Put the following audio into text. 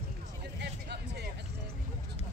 She does every up to.